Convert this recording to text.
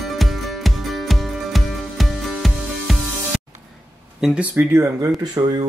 In this video, I'm going to show you